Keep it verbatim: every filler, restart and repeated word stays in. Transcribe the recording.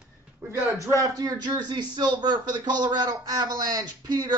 We've got a draft year jersey silver for the Colorado Avalanche, Peter.